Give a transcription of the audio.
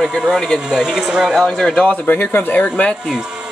A good run again today. He gets around Alexander Dawson, but here comes Eric Matthews.